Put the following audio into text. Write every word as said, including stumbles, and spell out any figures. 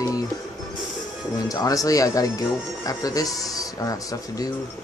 Wins. Honestly, I gotta go after this. I got stuff to do.